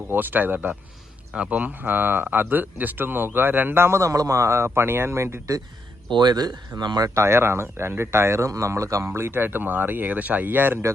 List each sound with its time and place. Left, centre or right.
0.1 s speech: right
6.1 s speech: right
7.1 s speech: right